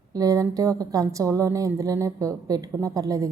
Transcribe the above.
లేదంటే ఒక కంచంలోనే ఎందులోనే పెట్టుకున్నా పర్లేదు.